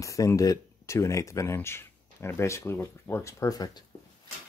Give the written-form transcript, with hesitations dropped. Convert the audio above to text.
Thinned it to 1/8 of an inch, and it basically works perfect.